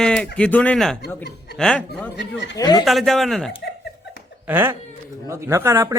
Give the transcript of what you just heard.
કીધું નહીં ને? હે, નહોતા લઈ જવાના ને? હે, નકર આપણે.